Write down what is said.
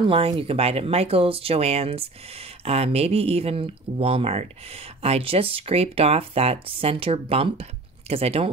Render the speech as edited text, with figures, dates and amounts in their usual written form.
Online, you can buy it at Michael's, Joann's, maybe even Walmart. I just scraped off that center bump because I don't